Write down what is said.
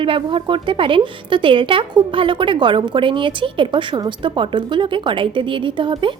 ব্যবহার করতে পারেন। তো তেলটা খুব ভালো করে গরম করে নিয়েছি। এরপর সমস্ত পটলগুলোকে কড়াইতে দিয়ে দিতে হবে।